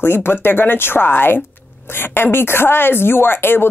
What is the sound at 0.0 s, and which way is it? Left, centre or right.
A woman's voice, left.